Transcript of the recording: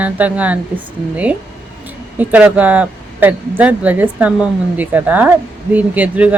ప్రశాంతంగా అనిపిస్తుంది. ఇక్కడ ఒక పెద్ద ధ్వజస్తంభం ఉంది కదా, దీనికి ఎదురుగా.